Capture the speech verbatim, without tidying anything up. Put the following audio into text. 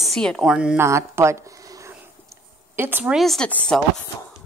See it or not, but it's raised itself.